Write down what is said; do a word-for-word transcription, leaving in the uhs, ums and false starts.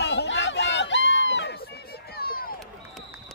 Hold that ball.